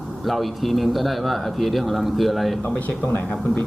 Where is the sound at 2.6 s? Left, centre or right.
Left.